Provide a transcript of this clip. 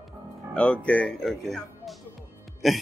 Okay, okay.